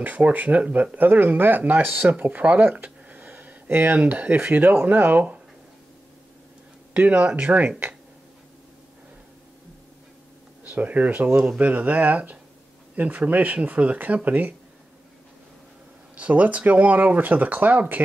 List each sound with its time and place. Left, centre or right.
0.0 s speech: centre
6.9 s speech: centre
10.6 s speech: centre
16.2 s speech: centre